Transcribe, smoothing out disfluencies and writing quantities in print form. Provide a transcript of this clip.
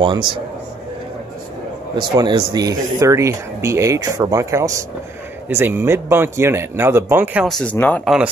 Ones. This one is the 30BH for bunkhouse. Is a mid-bunk unit. Now the bunkhouse is not on a